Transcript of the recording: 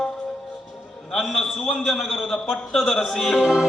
ನನ್ನ ಸುವಂದ್ಯ ನಗರದ ಪಟ್ಟದ ರಸಿ.